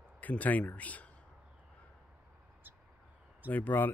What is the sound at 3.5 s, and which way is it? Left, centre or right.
Speech, left.